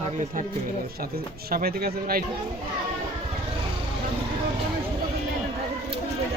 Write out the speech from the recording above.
থাকলে থাকতে পারে, সাথে সাফাই থেকে আছে।